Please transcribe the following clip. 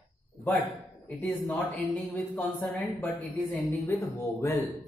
But it is not ending with consonant, but it is ending with vowel.